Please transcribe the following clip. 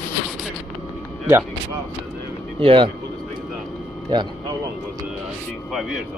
Yeah. Everything, valves and everything. Yeah. Put the things down. Yeah. How long was it? I think 5 years.